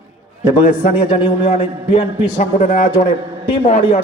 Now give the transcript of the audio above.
এবং স্থানীয় union BNP সংগঠনের আয়োজনে টিম ওয়ারিয়ার।